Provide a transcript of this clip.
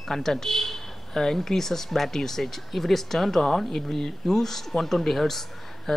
Content increases battery usage. If it is turned on, it will use 120 Hz.